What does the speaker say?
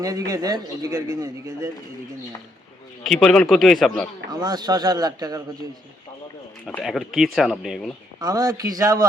এদিকে দেন, এদিকের কিনে এদিকে দেন, এদিকে নিয়ে যান। কি পরিমাণ ক্ষতি হয়েছে আপনার? আমার 6-7 লাখ টাকার ক্ষতি হয়েছে। আচ্ছা, এখন কি চান আপনি এগুলো? আমার কি চাবো?